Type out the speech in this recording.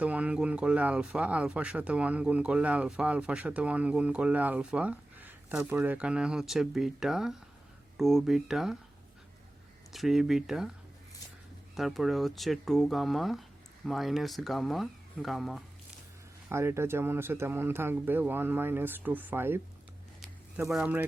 One গুণ করলে alpha, আলফার সাথে ওয়ান গুণ করলে আলফা, আলফার সাথে ওয়ান গুণ করলে আলফা। তারপরে এখানে হচ্ছে beta, two beta, three beta, তারপরে হচ্ছে two gamma, minus gamma, gamma. আর এটা যেমন আছে তেমন থাকবে, 1 minus 2 5। তারপর আমরা।